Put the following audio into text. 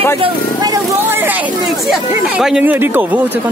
Quay đầu gỗ này, mình Quay những người đi cổ vũ cho con.